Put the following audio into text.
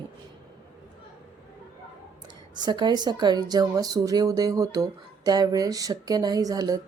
सकाळी सकाळी जेव्हा सूर्योदय होतो त्यावेळेस शक्य नाही झालं.